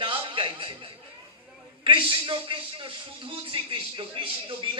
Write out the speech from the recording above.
নাম গাইছেন, কৃষ্ণ কৃষ্ণ, শুধু শ্রীকৃষ্ণ, কৃষ্ণ বিনা।